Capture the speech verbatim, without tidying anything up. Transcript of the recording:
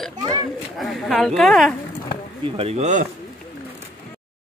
হালকা। কি ভারী গো।